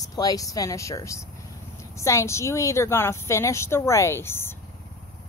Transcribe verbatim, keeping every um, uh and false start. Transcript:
Place finishers. Saints, you either gonna finish the race.